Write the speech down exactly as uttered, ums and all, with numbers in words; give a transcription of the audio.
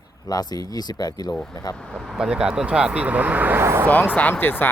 ราศี ยี่สิบแปด กิโลนะครับบรรยากาศต้นชาติที่ถนน สองสามเจ็ดสาม